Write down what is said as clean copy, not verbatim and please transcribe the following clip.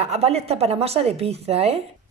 Vale hasta para masa de pizza, ¿eh?